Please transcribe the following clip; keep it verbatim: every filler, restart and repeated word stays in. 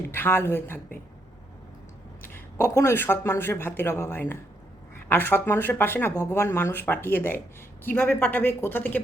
ঢাল হয়ে থাকবে। কখনোই সৎ মানুষের ভাতের অভাব হয় না। আর সৎ মানুষের পাশে না ভগবান মানুষ পাঠিয়ে দেয়। কিভাবে পাঠাবে, কোথা থেকে।